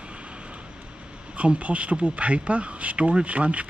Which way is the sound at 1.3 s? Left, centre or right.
Right.